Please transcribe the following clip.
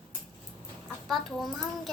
아빠 도움 한 개.